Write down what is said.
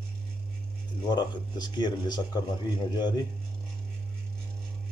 الورق التسكير اللي سكرنا فيه مجاري.